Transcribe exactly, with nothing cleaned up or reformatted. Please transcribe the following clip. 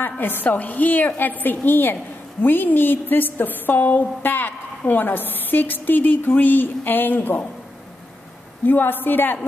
And so here at the end, we need this to fold back on a sixty degree angle. You all see that?